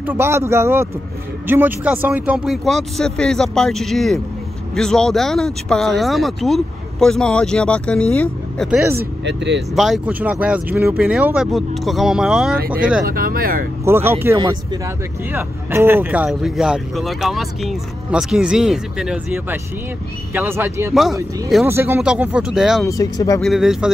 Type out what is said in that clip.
Perturbado, garoto. De modificação, então, por enquanto, você fez a parte de visual dela, né? De paralama, tudo. Pôs uma rodinha bacaninha. É 13? É 13. Vai continuar com essa, diminuir o pneu, vai colocar uma maior? A ideia é colocar uma maior. Colocar o quê? Uma inspirado aqui, ó. Ô, cara, obrigado. Colocar umas 15. Umas 15? 15, pneuzinho baixinho, aquelas rodinhas. Mano, eu não sei como tá o conforto dela, não sei o que você vai aprender de fazer.